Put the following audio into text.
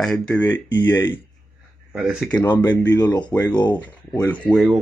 Gente de EA. Parece que no han vendido los juegos o el juego.